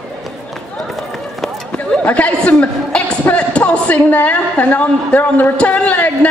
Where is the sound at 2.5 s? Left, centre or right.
Left.